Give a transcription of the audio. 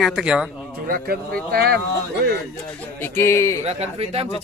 Ngadeg ya. Juragan Free Time. Iki Juragan Free Time.